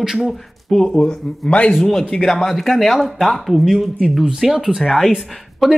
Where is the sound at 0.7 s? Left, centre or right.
Centre.